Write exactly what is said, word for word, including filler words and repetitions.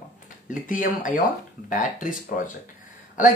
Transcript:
Lithium ion batteries project. అలాగే.